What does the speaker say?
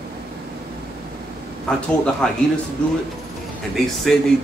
I told the hyenas to do it, and they said they